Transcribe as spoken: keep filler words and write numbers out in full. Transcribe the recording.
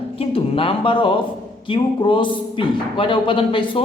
কিন্তু number of Q cross P কয়টা উপাদান পাইছো?